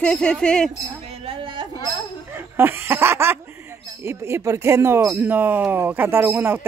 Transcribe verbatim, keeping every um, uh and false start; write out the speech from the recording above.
Sí, sí, sí. ¿Y, y por qué no, no cantaron una ustedes?